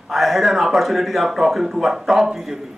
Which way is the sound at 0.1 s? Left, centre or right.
Centre.